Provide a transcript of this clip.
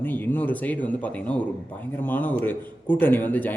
இன்னொரு சைடு வந்து பார்த்திங்கன்னா ஒரு பயங்கரமான ஒரு கூட்டணி வந்து ஜாயின்.